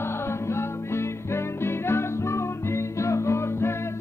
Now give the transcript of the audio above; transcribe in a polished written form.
La Virgen mira a su niño José.